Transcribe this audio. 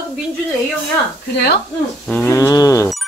민주는 A형이야. 그래요? 응.